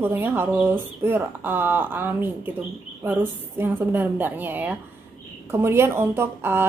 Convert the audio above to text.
Fotonya harus pure alami gitu, harus yang sebenar-benarnya ya. Kemudian untuk